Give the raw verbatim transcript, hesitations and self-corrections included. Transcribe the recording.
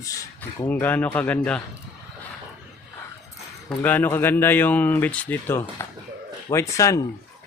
Kung gaano kaganda. Kung gaano kaganda yung beach dito. White sand.